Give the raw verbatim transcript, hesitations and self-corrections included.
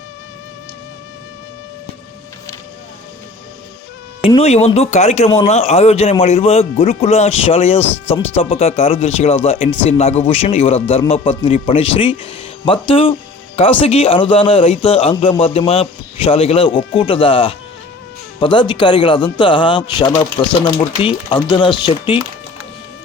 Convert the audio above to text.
ಇನ್ನು ಈ ಒಂದು ಕಾರ್ಯಕ್ರಮವನ್ನು ಆಯೋಜನೆ ಮಾಡಿರುವ ಗುರುಕುಲ ಶಾಲೆಯ ಸಂಸ್ಥಾಪಕ ಕಾರ್ಯದರ್ಶಿಗಳಾದ ಎನ್ ಸಿ ನಾಗಭೂಷಣ್, ಇವರ ಧರ್ಮಪತ್ನಿ ಪಣಶ್ರೀ ಮತ್ತು ಖಾಸಗಿ ಅನುದಾನ ರಹಿತ ಆಂಗ್ಲ ಮಾಧ್ಯಮ ಶಾಲೆಗಳ ಒಕ್ಕೂಟದ ಪದಾಧಿಕಾರಿಗಳಾದಂತಹ ಶಾನಾ ಪ್ರಸನ್ನಮೂರ್ತಿ, ಅಂದನಾ ಶೆಟ್ಟಿ.